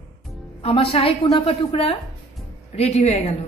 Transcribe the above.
আমার শাহি কুনাফা টুকরা রেডি হয়ে গেল।